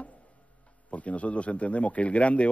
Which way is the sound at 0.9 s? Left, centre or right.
Left.